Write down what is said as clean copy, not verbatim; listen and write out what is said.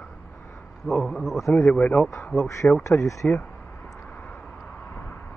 A little thing that went up, a little shelter just here.